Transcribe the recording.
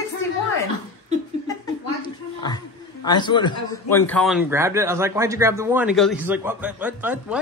61. Why'd you turn that on? I just when Colin grabbed it, I was like, why'd you grab the one? He goes, he's like, what?